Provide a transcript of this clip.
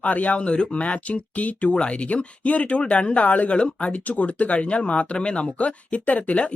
അറിയാവുന്ന ഒരു matching key tool ആയിരിക്കും. ഈ ഒരു ടൂൾ രണ്ടാളുകളും അടിച്ചു കൊടുത്തു കഴിഞ്ഞാൽ മാത്രമേ നമുക്ക് ഇത്തരത്തിൽ